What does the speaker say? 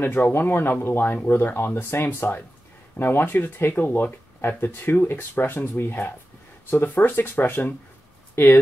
Going to draw one more number line where they're on the same side. And I want you to take a look at the two expressions we have. So the first expression is